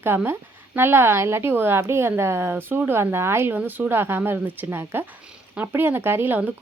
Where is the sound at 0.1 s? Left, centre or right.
Right.